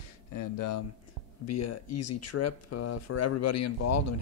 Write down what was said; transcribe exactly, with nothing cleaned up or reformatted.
And um, be an easy trip uh, for everybody involved. I mean,